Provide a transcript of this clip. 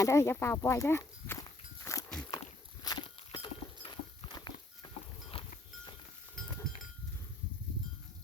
เด้ออย่าฝ่าปล่อยเด้อ